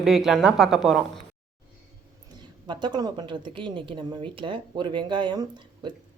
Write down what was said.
எப்படி வைக்கலான்னு தான் பார்க்க போகிறோம். வத்த குழம்பு பண்ணுறதுக்கு இன்றைக்கி நம்ம வீட்டில் ஒரு வெங்காயம்,